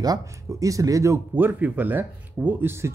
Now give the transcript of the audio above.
तो इसलिए जो पुअर पीपल है वो इस।